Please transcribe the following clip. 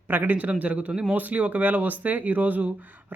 ప్రకటించడం జరుగుతుంది. మోస్ట్లీ ఒకవేళ వస్తే ఈరోజు.